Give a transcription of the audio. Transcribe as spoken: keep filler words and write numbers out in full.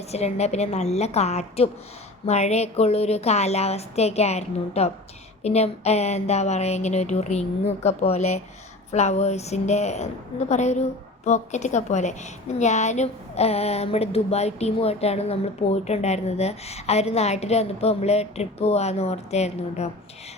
വെച്ചിട്ടുണ്ട്. പിന്നെ നല്ല കാറ്റും മഴയൊക്കെ ഉള്ളൊരു കാലാവസ്ഥയൊക്കെ ആയിരുന്നു കേട്ടോ. പിന്നെ എന്താ പറയുക, ഇങ്ങനെ ഒരു റിങ്ങൊക്കെ പോലെ ഫ്ലവേഴ്സിന്റെ എന്താ പറയുക, ഒരു പോക്കറ്റൊക്കെ പോലെ. ഞാനും നമ്മുടെ ദുബായ് ടീമുമായിട്ടാണ് നമ്മൾ പോയിട്ടുണ്ടായിരുന്നത്. അവർ നാട്ടിൽ വന്നപ്പോൾ നമ്മൾ ട്രിപ്പ് പോകാമെന്ന് ഓർത്തായിരുന്നു കേട്ടോ.